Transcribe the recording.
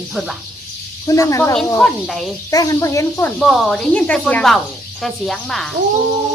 เพิ่นว่า คนหนึงนั่น บ่เห็นคนใด แต่หันบ่เห็นคน บ่ได้ยินแต่เพิ่นเว้าแต่เสียงมา โอ้